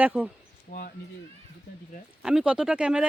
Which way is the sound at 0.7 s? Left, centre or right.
Left.